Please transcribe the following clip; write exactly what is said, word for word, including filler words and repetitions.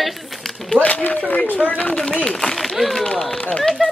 But you can return them to me if you want.